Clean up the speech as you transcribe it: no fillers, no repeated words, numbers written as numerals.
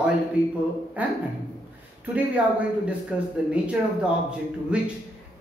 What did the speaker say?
Oiled paper and many more. Today we are going to discuss the nature of the object which